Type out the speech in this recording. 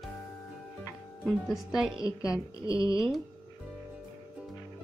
অন্তস্থ একার এ।